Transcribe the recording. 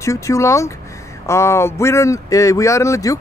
Too long. We are in Leduc.